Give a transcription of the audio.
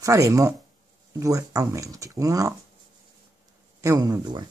Faremo due aumenti, 1 e 1, 2.